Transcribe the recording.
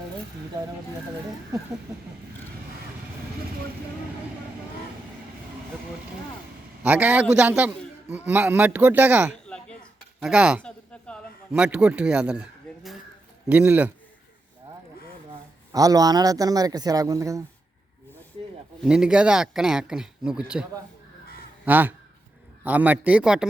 అక్క కొంచెం అంతా మట్టి కొట్టాక అక్క మట్టి కొట్టు యాదరు గిన్నెలు. ఆ లోనాడతాను మరి ఇక్కడ చిరాకు ఉంది కదా నిన్ను కదా అక్కనే అక్కనే నువ్వు కూర్చో. ఆ మట్టి కొట్ట.